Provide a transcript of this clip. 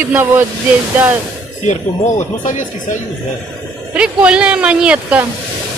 Видно вот здесь, да. Серп и молот. Ну, Советский Союз, да. Прикольная монетка.